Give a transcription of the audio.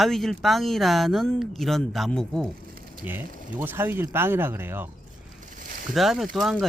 사위질 빵이라는 이런 나무고, 예, 요거 사위질 빵이라 그래요. 그 다음에 또 한 가지.